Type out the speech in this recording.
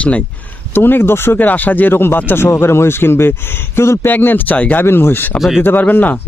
নাই। তো অনেক দর্শকের আশা যে এরকম বাচ্চা সহকারে মহিষ কিনবে, কেউ যদি প্রেগনেন্ট চায় গাভিন মহিষ, আপনারা দিতে পারবেন না?